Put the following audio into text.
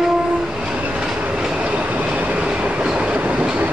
(no speech)